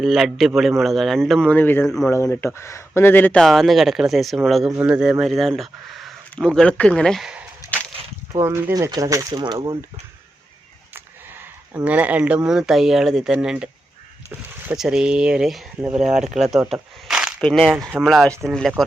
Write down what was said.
നല്ല അടിപൊളി മുളക്, 2-3 വിധം മുളകുണ്ട് കേട്ടോ. ഒന്നിതിൽ താന്ന് കിടക്കുന്ന സൈസ് മുളകും, ഒന്ന് ഇതേമാതിരി ഇതാണ്ടോ മുകൾക്ക് ഇങ്ങനെ പൊന്തി നിൽക്കുന്ന സൈസ് മുളകുണ്ട്. അങ്ങനെ 2-3 തൈകൾ ഇതിൽ തന്നെ ഉണ്ട്. ഇപ്പോൾ ചെറിയൊരു എന്താ പറയുക അടുക്കളത്തോട്ടം. പിന്നെ നമ്മളാവശ്യത്തിനില്ല.